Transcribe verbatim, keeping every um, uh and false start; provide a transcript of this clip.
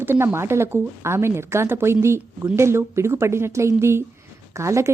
చెబుతున్న మాటలకు ఆమె నిర్ఘాంతపోయింది. గుండెల్లో పిడుగుపడినట్లయింది. కాళ్ళ.